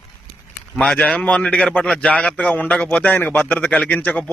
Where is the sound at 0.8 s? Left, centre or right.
Centre.